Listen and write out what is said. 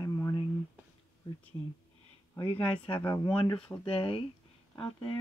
Morning routine. Well, you guys have a wonderful day out there.